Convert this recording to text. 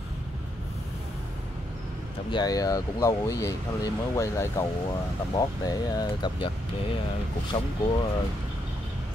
Trong dài cũng lâu rồi quý vị, Thanh Liêm mới quay lại cầu Tầm Bót để cập nhật cái cuộc sống của.